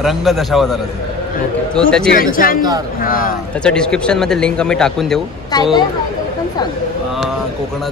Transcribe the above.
रंग दशावताराचं. ओके, सो त्याची छान छान. त्याचं डिस्क्रिप्शनमध्ये लिंक आम्ही टाकून देऊ. सो काय काय आहे ते पण सांग. कोकणात.